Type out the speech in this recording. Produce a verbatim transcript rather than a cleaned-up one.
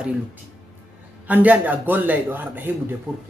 Lutti hande hande a gollay ɗo harɗa heɓude pour.